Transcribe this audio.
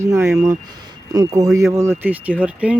Знаємо, у кого є волотисті гортензії.